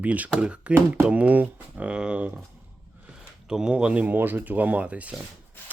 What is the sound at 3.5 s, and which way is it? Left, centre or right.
Speech, centre.